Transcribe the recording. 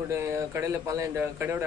கடையில் பல கடையோட.